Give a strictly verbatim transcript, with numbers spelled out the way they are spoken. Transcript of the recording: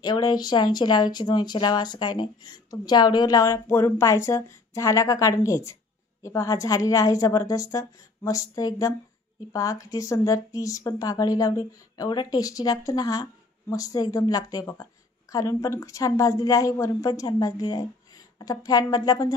एवढं एकशे ऐंशी लावा, एकशे दोनशे लावा असं काय नाही, तुमच्या आवडीवर लावा. वरून पाहायचं, झाला का काढून घ्यायचं. हे पहा, झालेला आहे जबरदस्त मस्त एकदम. ही पहा किती सुंदर चीज पण पाघळी लावली, एवढा टेस्टी लागतो ना हा, मस्त एकदम लागतोय बघा. खालून पण छान भाजलेला आहे, वरून पण छान भाजलेला आहे. आता फॅनमधला पण.